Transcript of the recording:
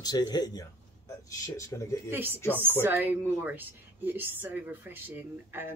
See it hitting you. That shit's going to get you drunk This is quick. So moreish. It is so refreshing.